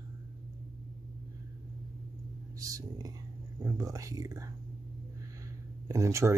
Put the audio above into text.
Let's see, right about here. And then try to